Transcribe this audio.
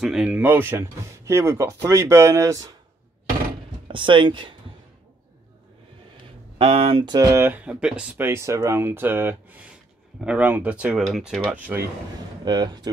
In motion. Here we've got three burners, a sink, and a bit of space around the two of them to actually do.